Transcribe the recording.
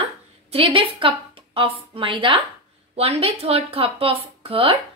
3/5 cup of maida, 1/3 cup of curd.